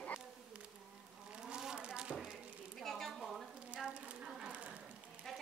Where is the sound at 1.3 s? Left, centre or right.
Centre.